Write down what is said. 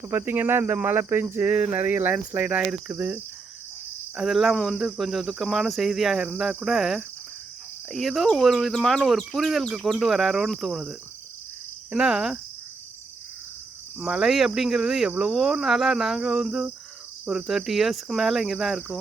இப்போ பார்த்திங்கன்னா இந்த மழை பெஞ்சு நிறைய லேண்ட்ஸ்லைடாக இருக்குது. அதெல்லாம் வந்து கொஞ்சம் துக்கமான செய்தியாக இருந்தால் கூட ஏதோ ஒரு விதமான ஒரு புரிதலுக்கு கொண்டு வராரோன்னு தோணுது. ஏன்னா மழை அப்படிங்கிறது எவ்வளவோ நாளாக நாங்கள் வந்து ஒரு 30 இயர்ஸ்க்கு மேலே இங்கே தான் இருக்கோம்.